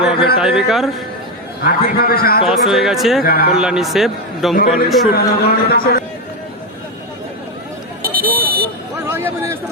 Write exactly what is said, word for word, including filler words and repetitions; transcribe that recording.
হবে tiebreaker. Toss হয়ে গেছে, কল্যাণী সেভ, ডোমকল শুট।